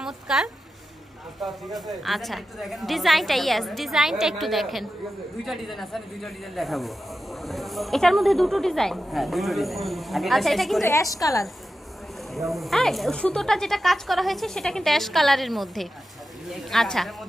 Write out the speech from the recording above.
চমৎকার। আচ্ছা, ডিজাইনটা, ইয়েস, ডিজাইনটা একটু দেখেন। দুইটা ডিজাইন আছে, আমি দুইটা ডিজাইন দেখাবো। এটার মধ্যে দুটো ডিজাইন। হ্যাঁ, দুটো ডিজাইন। আচ্ছা, এটা কিন্তু অ্যাশ কালার। হ্যাঁ, সুতোটা যেটা কাজ করা হয়েছে সেটা কিন্তু অ্যাশ কালারের মধ্যে। আচ্ছা।